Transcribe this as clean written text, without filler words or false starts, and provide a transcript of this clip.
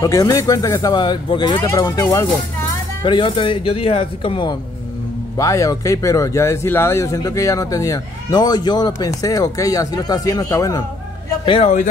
Porque yo me di cuenta que estaba, porque yo te pregunté o algo. Pero yo dije así como, vaya, ok, pero ya deshilada yo siento que ya no tenía. No, yo lo pensé, ok, así lo está haciendo, está bueno. Pero ahorita.